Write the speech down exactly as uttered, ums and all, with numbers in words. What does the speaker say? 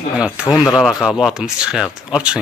Mana Tundra laqabli otimiz chiqyapti. Olib chiqing.